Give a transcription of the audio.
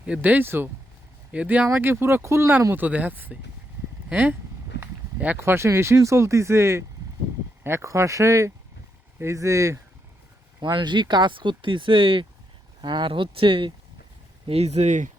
এ দেখছো, এদি আমাকে পুরো খুলনার মতো দেখাচ্ছে। হ্যাঁ, এক পাশে মেশিন চলতিছে, এক পাশে এই যে মানুষই কাজ করতেছে, আর হচ্ছে এই যে।